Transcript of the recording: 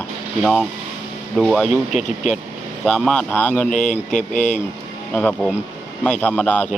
พี่น้อง ดูอายุ 77 สามารถหาเงินเองเก็บเองนะครับผมไม่ธรรมดาเสีย